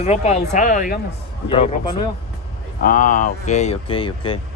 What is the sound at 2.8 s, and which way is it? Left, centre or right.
Speech, left.